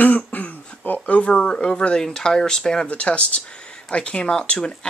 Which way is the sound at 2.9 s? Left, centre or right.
Left.